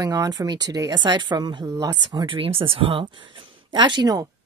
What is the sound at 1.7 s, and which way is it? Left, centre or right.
Speech, right.